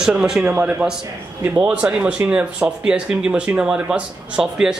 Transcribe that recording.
Machine है हमारे पास, ये बहुत सारी मशीन है। Softy ice cream की मशीन है हमारे पास, सॉफ्टी।